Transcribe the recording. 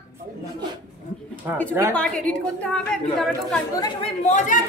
কিছু কি part edit করতে হবে, কিন্তু আমরা কেউ কাটবো না, সবাই মজা।